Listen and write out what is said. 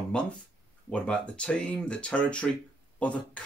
Month? What about the team, the territory, or the